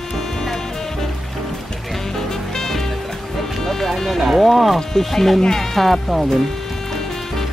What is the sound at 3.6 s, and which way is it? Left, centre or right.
Speech, centre.